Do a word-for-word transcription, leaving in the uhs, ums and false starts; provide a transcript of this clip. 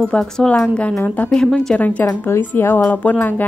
Bakso langganan, tapi emang jarang-jarang beli sih ya, walaupun langganan.